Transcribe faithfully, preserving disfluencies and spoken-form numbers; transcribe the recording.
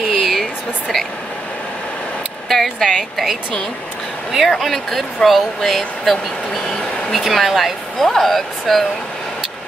Is, what's today? Thursday, the eighteenth. We are on a good roll with the weekly Week in My Life vlog. So